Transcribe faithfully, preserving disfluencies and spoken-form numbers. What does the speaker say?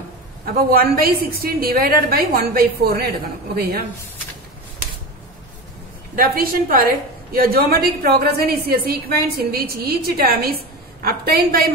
அப்போ one by sixteen divided by one by ஃபோர்னு எடுக்கணும். ஓகேயா? Definition பாரு. Your geometric progression is a sequence in which each term is obtained by.